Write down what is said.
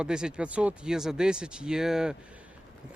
10 500, є за 10, є.